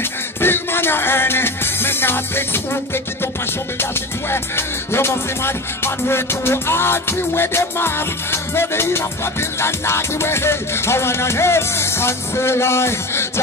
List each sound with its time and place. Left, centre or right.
0.4 s music: left